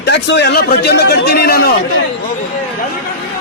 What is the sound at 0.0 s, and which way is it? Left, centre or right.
Speech, left.